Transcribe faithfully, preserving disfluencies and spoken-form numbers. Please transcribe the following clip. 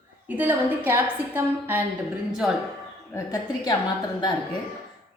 இதில் வந்து capsicum and பிரிஞ்சால், கத்திரிக்காய் மாத்திரம்தான் இருக்குது.